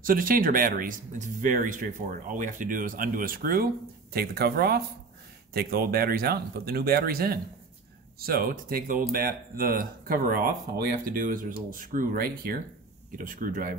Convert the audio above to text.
So to change our batteries, it's very straightforward. All we have to do is undo a screw, take the cover off, take the old batteries out, and put the new batteries in. So to take the cover off, all we have to do is there's a little screw right here. Get a screwdriver.